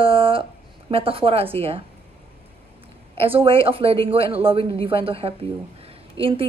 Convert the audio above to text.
Metafora sih ya. As a way of letting go and allowing the divine to help you. Inti.